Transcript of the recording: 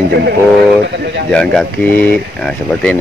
Jemput, jalan kaki, nah seperti ini.